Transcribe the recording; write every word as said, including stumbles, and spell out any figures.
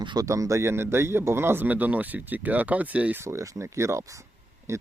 Що там дає, не дає, бо в нас з медоносів тільки акація і соняшник, і рапс. І